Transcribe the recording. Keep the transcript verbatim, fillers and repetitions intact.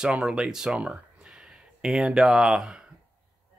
Summer, late summer. And uh,